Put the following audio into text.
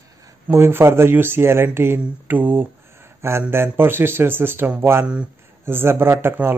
Moving further, you see L&T in 2, and then Persistent System 1, Zebra